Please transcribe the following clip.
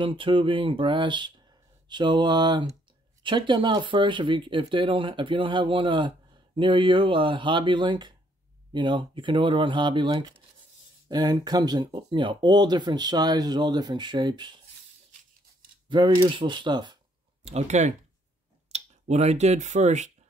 Tubing, brass. So check them out first. If you don't have one near you, HobbyLink, you know, you can order on HobbyLink, and comes in, you know, all different sizes, all different shapes. Very useful stuff. Okay, what I did first,